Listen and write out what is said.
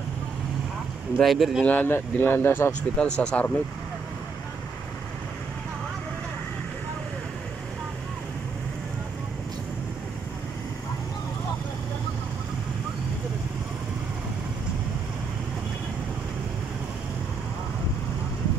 Yung driver dinala sa hospital sa Sarmate.